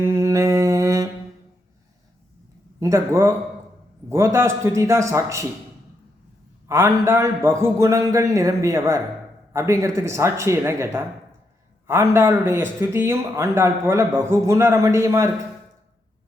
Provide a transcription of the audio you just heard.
இந்த கோதாஸ்துதி தான் சாட்சி. ஆண்டாள் பகுகுணங்கள் நிரம்பியவர் அப்படிங்கிறதுக்கு சாட்சி என்ன கேட்டால், ஆண்டாளுடைய ஸ்துதியும் ஆண்டாள் போல பகுகுண ரமணீயமாக இருக்கு.